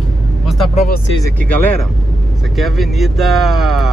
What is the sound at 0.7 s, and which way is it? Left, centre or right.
Speech, left.